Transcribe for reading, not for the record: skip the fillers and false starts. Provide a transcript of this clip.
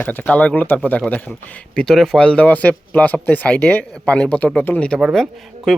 দেখাচ্ছে কালারগুলো, তারপর দেখো, দেখেন ভিতরে ফয়েল দেওয়া আছে, প্লাস আপনি সাইডে পানির বোতল টোতল নিতে পারবেন, খুবই।